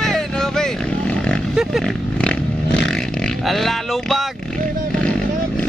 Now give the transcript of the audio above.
Ano ba? Ala, lubag.